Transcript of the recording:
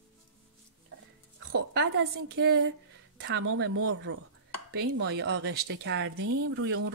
خب بعد از اینکه تمام مرغ رو به این مایع آغشته کردیم، روی اون.